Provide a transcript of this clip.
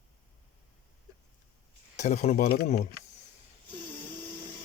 Telefonu bağladın mı oğlum?